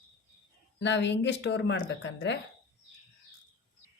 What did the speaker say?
ನಾವು ಹೆಂಗೆ ಸ್ಟೋರ್ ಮಾಡಬೇಕಂದ್ರೆ.